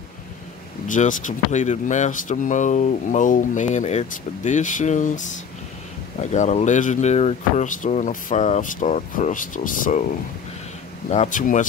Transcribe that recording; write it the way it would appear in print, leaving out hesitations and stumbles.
Just completed Master Mode, Moleman Expeditions. I got a legendary crystal and a 5-star crystal, so not too much.